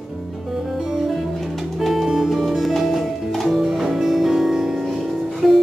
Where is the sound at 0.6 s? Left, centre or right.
Centre.